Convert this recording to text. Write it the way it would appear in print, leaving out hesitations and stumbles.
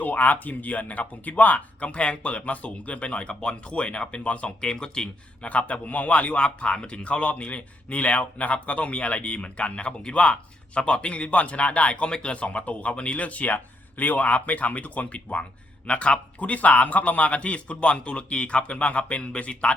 โออาฟทีมเยือนนะครับผมคิดว่ากำแพงเปิดมาสูงเกินไปหน่อยกับบอลถ้วยนะครับเป็นบอล2เกมก็จริงนะครับแต่ผมมองว่าริโออาฟผ่านมาถึงเข้ารอบนี้นี่แล้วนะครับก็ต้องมีอะไรดีเหมือนกันนะครับผมคิดว่าสปอร์ติ้งลิสบอนชนะได้ก็ไม่เกิน 2 ประตูครับวันนี้เลือกเชียร์ริโออาฟไม่ทำให้ทุกคนผิดหวังนะครับคู่ที่3ครับเรามากันที่ฟุตบอลตุรกีครับกันบ้างครับเป็นเบซิตัส